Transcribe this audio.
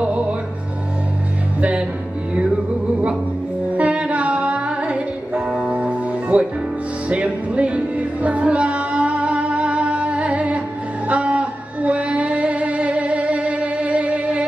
Then you and I would simply fly away.